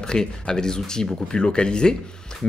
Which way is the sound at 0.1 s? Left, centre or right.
Left.